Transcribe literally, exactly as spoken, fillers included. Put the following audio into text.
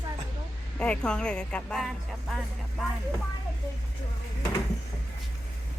ได้ของเลยก็กลับบ้านกลับบ้านกลับบ้าน Buy a big drone.